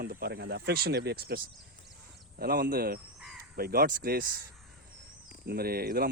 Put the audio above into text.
வந்து பாருங்கள், அந்த அஃபெக்ஷன் எப்படி எக்ஸ்பிரஸ், அதெல்லாம் வந்து by God's grace. இந்த மாதிரி இதெல்லாம்.